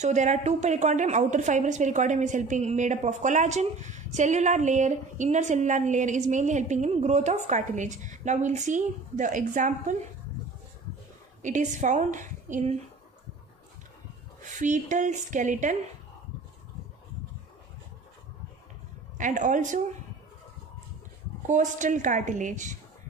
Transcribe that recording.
So there are two perichondrium. Outer fibrous perichondrium is helping, made up of collagen. Cellular layer, inner cellular layer is mainly helping in growth of cartilage. Now we'll see the example. It is found in fetal skeleton and also costal cartilage.